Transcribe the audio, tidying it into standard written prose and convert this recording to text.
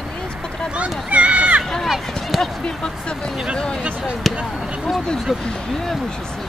Nie jest pod Radomia, to tak. Ja wiem, pod sobie nie było i tak dalej. Podejdź do nie bój się.